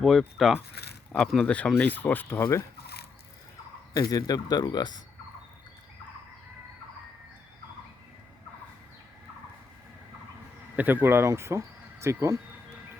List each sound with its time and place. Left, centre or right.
0.0 s speech: centre; by 2.6 s left
3.9 s speech: left
10.8 s speech: right